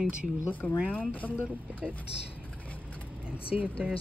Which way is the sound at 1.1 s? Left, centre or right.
Left.